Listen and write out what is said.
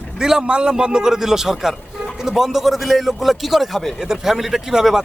দিলাম, মানলাম বন্ধ করে দিল সরকার, কিন্তু বন্ধ করে দিলে এই লোকগুলো কি করে খাবে? এদের ফ্যামিলিটা কিভাবে?